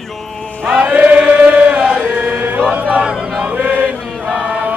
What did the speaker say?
Aye, aye, water run away.